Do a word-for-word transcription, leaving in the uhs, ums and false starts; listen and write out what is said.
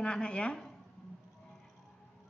Anak-anak ya.